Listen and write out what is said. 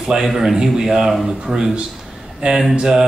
Flavour, and here we are on the cruise. And